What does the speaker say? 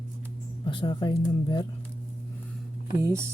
Pasakay number is